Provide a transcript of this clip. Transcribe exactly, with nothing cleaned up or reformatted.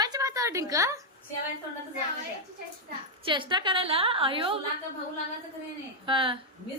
भातावर डिंक. शेवाय तोंडात. चेष्टा करायला अयो. तुला का भाऊ लागायचं का नाही? हा. मी.